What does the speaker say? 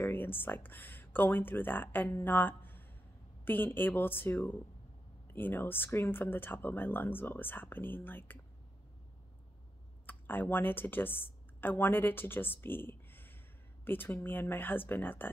Like going through that and not being able to, you know, scream from the top of my lungs what was happening. Like I wanted it to just be between me and my husband at that.